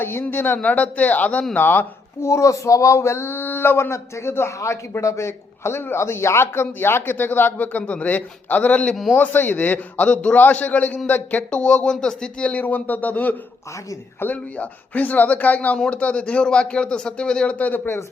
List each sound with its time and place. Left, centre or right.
0.0 s speech: left
2.2 s speech: left
11.6 s speech: centre